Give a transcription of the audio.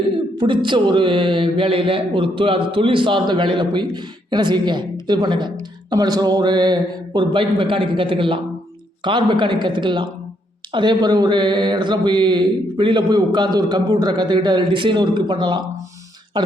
பிடிச்ச ஒரு வேலையில், அது தொழில் சார்ந்த வேலையில் போய் என்ன செய்யுங்க, இது பண்ணுங்கள். நம்ம என்ன சொல்லுவோம், ஒரு பைக் மெக்கானிக் கற்றுக்கலாம், கார் மெக்கானிக் கற்றுக்கலாம். அதே மாதிரி ஒரு இடத்துல போய் வெளியில் போய் உட்காந்து ஒரு கம்ப்யூட்டரை கற்றுக்கிட்டு அதில் டிசைன் ஒர்க்கு பண்ணலாம்.